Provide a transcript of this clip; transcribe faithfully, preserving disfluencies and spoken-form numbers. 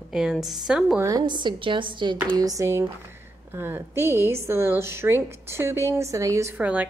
And someone suggested using uh, these, the little shrink tubings that I use for electric.